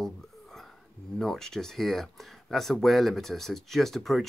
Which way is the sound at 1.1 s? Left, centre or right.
Centre.